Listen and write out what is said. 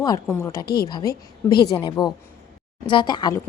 আর কুমড়োটাকে এইভাবে ভেজে নেব, যাতে আলু।